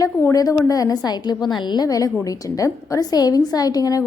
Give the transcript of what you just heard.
കൂടിയത് കൊണ്ട് തന്നെ സൈറ്റിൽ ഇപ്പോൾ നല്ല വില കൂടിയിട്ടുണ്ട്. ഒരു സേവിങ്സ് ആയിട്ട് ഇങ്ങനെ.